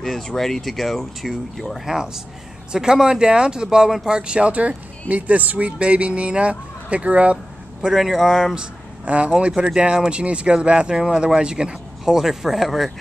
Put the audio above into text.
Is ready to go to your house. So come on down to the Baldwin Park Shelter, meet this sweet baby Nina, pick her up, put her in your arms, only put her down when she needs to go to the bathroom, otherwise you can hold her forever.